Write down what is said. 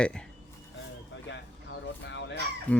เออเขาจะเอารถมาเอาแล้ว